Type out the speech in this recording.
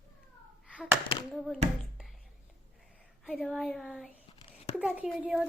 Hakkında bunları. Hadi bay bay. Bir dahaki videoda.